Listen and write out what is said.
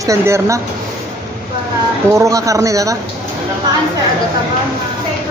Extender na. Puro nga karne data. Haan, sir, agataba na.